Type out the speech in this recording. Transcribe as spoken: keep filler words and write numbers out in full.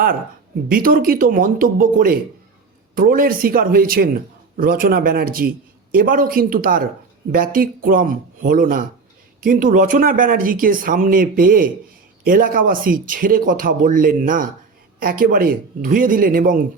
আর বিতর্কিত মন্তব্য করে ট্রোলের শিকার হয়েছেন রচনা ব্যানার্জি। এবারও কিন্তু তার ব্যতিক্রম হলো না। কিন্তু রচনা ব্যানার্জিকে সামনে পেয়ে এলাকাবাসী ছেড়ে কথা বললেন না, একেবারে ধুয়ে দিলেন এবং।